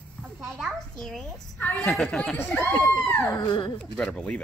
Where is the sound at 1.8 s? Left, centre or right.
Centre.